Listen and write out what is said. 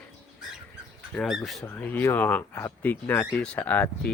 Nagustuhan nyo ang update natin sa ating